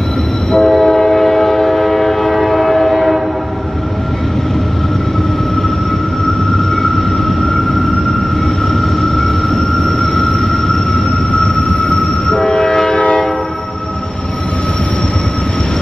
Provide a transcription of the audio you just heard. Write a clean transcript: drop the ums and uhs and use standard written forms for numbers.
(no speech)